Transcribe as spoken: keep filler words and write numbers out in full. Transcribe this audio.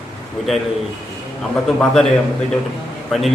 ওইটাই আমরা তো বাজারে, আমরা তো এটা ফাইনালি।